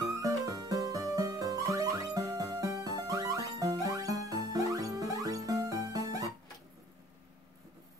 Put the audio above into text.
(no speech)